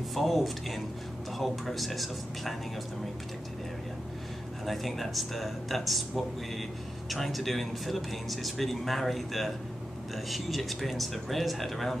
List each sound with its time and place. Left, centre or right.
0.1 s speech: centre
4.6 s speech: centre